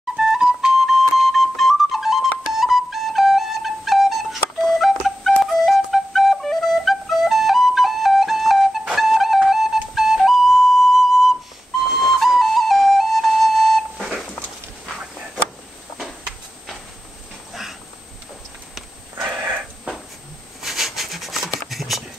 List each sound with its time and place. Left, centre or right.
0.1 s music: centre
2.5 s flute: centre
17.5 s dog: centre
19.4 s wheeze: right
20.6 s a sound: centre